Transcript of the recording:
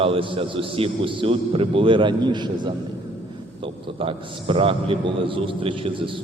З усіх усюд прибули раніше за них. Тобто так, спраглі були зустрічі з Ісусом.